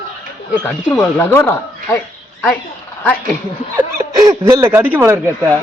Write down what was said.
ஏ கடிச்சிரும் போல இருக்கு. அங்க வர்றா. ஐ ஐ ஐ. இல்ல கடிக்க போல இருக்கு அத்தை.